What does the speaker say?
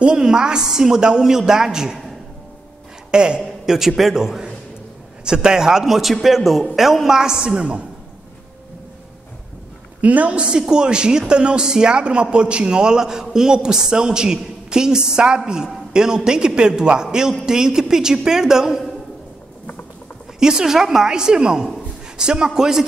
O máximo da humildade é: eu te perdoo. Você está errado, mas eu te perdoo. É o máximo, irmão. Não se cogita, não se abre uma portinhola, uma opção de quem sabe eu não tenho que perdoar, eu tenho que pedir perdão. Isso jamais, irmão. Isso é uma coisa